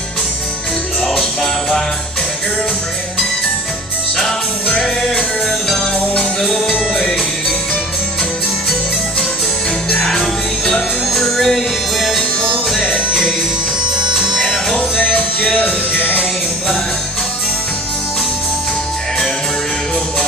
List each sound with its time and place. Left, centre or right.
1.1 s music: centre
4.8 s music: centre
6.4 s music: centre
10.1 s music: centre
12.8 s music: centre
15.1 s music: left
15.6 s music: left